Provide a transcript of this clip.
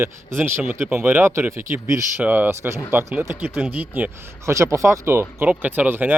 З іншими типом варіаторів, які більш, скажімо так, не такі тендітні. Хоча по факту коробка ця розганяє.